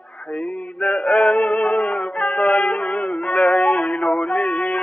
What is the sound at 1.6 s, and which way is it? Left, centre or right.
Music, left.